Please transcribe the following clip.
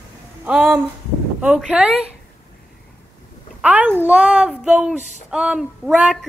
Okay. I love those,